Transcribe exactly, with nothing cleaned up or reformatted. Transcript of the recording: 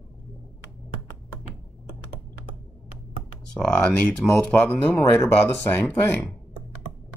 So I need to multiply the numerator by the same thing.